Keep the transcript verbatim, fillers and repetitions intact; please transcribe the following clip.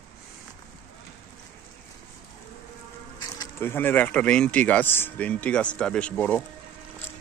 তো এখানে একটা রেন্টি গাছ, রেন্টি গাছটা বেশ বড়।